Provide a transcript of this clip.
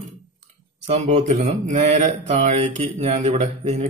സംഭവത്തിൽ നിന്നും നേരെ താഴേക്ക് ഞാൻ ഇവിടെ ഇതിന്.